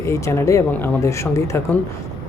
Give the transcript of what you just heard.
এই চ্যানেলে এবং আমাদের সঙ্গেই থাকুন।